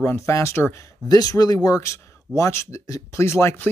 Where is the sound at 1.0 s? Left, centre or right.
Left.